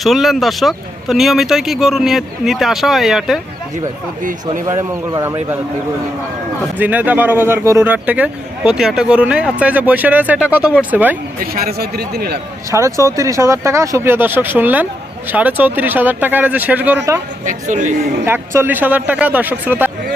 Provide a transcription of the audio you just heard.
শুনলেন দর্শক, তো নিয়মিতই কি গরু নিয়ে নিতে আসা হয় এই হাটে? জি ভাই, প্রতি শনিবারে মঙ্গলবার আমরা এই বাজার থেকে গরু নিই। ঝিনাইদহ বারোবাজার গরুর হাট থেকে প্রতি হাটে গরু নেই। আচ্ছা, এই যে বসে রয়েছে এটা কত পড়ছে ভাই? এই 34.5 দিনই লাভ। 34,500 টাকা। সুপ্রিয় দর্শক শুনলেন, 34,500 টাকার এই যে শেষ গরুটা 41। 41,000 টাকা। দর্শক শ্রোতা।